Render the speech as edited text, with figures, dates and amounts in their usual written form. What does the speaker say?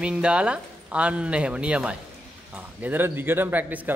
හිමින් දාලා අන්න එහෙම නියමයි. ගෙදර දිගටම ප්‍රැක්ටිස් කරන්න.